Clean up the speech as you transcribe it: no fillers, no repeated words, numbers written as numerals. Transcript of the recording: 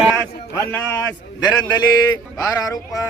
50, धरंदली 12 रुपये.